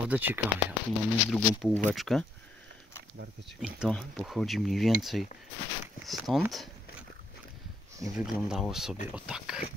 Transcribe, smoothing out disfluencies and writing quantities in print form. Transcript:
Naprawdę ciekawie. A tu mamy drugą połóweczkę. Bardzo ciekawe. I to pochodzi mniej więcej stąd. I wyglądało sobie o tak.